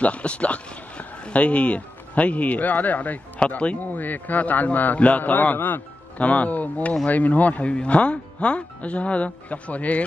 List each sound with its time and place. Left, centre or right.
0.0 s speech: left
3.3 s a man's voice: left
7.6 s speech: left